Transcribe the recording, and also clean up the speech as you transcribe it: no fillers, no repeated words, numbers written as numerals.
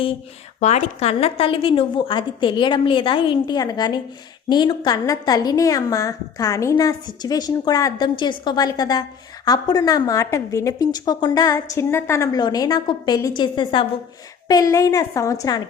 వాడి కన్న తల్లివి నువ్వు, అది తెలియడం లేదా ఏంటి అనగానే, నేను కన్న తల్లినే అమ్మా, కానీ నా సిచ్యువేషన్ కూడా అర్థం చేసుకోవాలి కదా. అప్పుడు నా మాట వినిపించుకోకుండా చిన్నతనంలోనే నాకు పెళ్లి చేసేసావు. పెళ్ళైన సంవత్సరానికి.